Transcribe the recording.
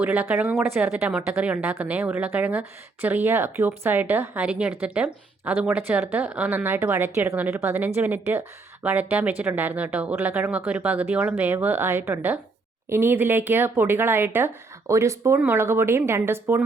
ഉരുളക്കിഴങ്ങും കൂടെ ചേർത്തിട്ടാണ് മുട്ടക്കറി ഉണ്ടാക്കുന്നത്. ഉരുളക്കിഴങ്ങ് ചെറിയ ക്യൂബ്സായിട്ട് അരിഞ്ഞെടുത്തിട്ട് അതും കൂടെ ചേർത്ത് നന്നായിട്ട് വഴറ്റിയെടുക്കുന്നുണ്ട്. ഒരു 15 മിനിറ്റ് വഴറ്റാൻ വെച്ചിട്ടുണ്ടായിരുന്നു കേട്ടോ. ഉരുളക്കിഴങ്ങൊക്കെ ഒരു പകുതിയോളം വേവ് ആയിട്ടുണ്ട്. ഇനി ഇതിലേക്ക് പൊടികളായിട്ട് 1 സ്പൂൺ മുളക് പൊടിയും 2 സ്പൂൺ.